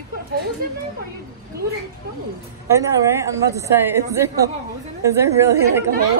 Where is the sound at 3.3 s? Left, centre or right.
Centre.